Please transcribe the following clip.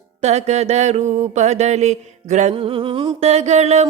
ಪುಸ್ತಕದ ರೂಪದಲ್ಲಿ ಗ್ರಂಥಗಳ.